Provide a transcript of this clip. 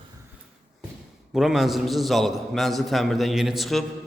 Bura mənzilimizin zalıdır. Mənzil təmirdən yeni çıxıb.